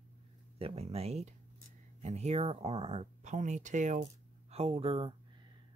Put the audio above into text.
that we made. And here are our ponytail holder.